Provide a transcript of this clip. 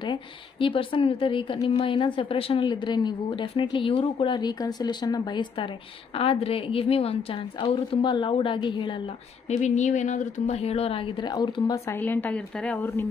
ಈ ಪರ್ಸನ್ ನಿಮ್ಮ ಜೊತೆ ನಿಮ್ಮ ಏನಾದ್ರು ಸೆಪ್ರೇಷನಲ್ಲಿದ್ದರೆ ನೀವು ಡೆಫಿನೆಟ್ಲಿ ಇವರು ಕೂಡ ರೀಕನ್ಸಿಲೇಷನ್ನ ಬಯಸ್ತಾರೆ. ಆದರೆ give me one chance, ಅವರು ತುಂಬ ಲೌಡಾಗಿ ಹೇಳಲ್ಲ. ಮೇ ಬಿ ನೀವೇನಾದರೂ ತುಂಬ ಹೇಳೋರಾಗಿದ್ದರೆ ಅವರು ತುಂಬ ಸೈಲೆಂಟ್ ಆಗಿರ್ತಾರೆ. ಅವರು ನಿಮ್ಮ.